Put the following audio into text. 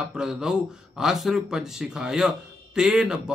प्रददौ आसुरी पंचशिखाय तेन।